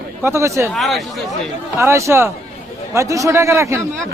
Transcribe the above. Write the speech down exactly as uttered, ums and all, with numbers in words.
কত কইছেন? আড়াইশো। ভাই, দুশো টাকা রাখেন।